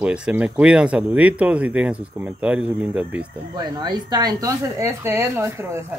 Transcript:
Pues se me cuidan, saluditos y dejen sus comentarios, sus lindas vistas. Bueno, ahí está. Entonces este es nuestro desayuno.